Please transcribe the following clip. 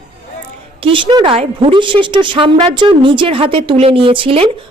কৃষ্ণরায় ভূরিশ্রেষ্ঠ সাম্রাজ্য নিজের হাতে তুলে নিয়েছিলেন।